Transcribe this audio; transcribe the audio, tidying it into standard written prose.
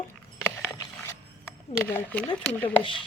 দুবার করলে চুলটা বেশ।